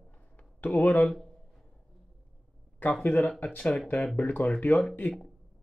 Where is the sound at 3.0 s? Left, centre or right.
Left.